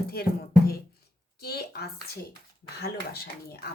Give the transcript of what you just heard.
মধ্যে কে আসছে ভালোবাসা নিয়ে।